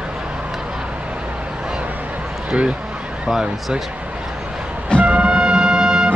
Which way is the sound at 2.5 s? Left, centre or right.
Centre.